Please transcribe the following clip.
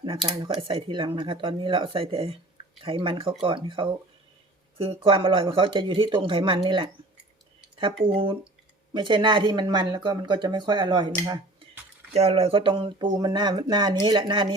นะคะแล้วก็ใส่ทีหลังนะคะ ตอนนี้เราใส่แต่ไขมันเขาก่อนให้เขา คือความอร่อยของเขาจะอยู่ที่ตรงไขมันนี่แหละ ถ้าปู ไม่ใช่หน้าที่มันมันแล้วก็มันก็จะไม่ค่อยอร่อยนะคะ จะอร่อยก็ตรงปูมันหน้านี้แหละหน้านี้